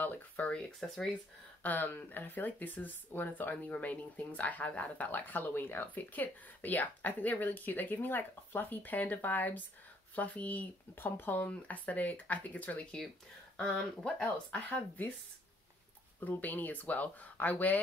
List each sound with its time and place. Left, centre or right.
0.0 s a sound: centre
0.7 s speech: centre
1.6 s speech: left
16.2 s speech: left